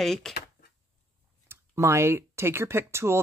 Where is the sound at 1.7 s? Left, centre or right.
Right.